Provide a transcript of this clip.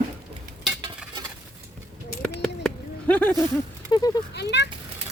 എന്താ?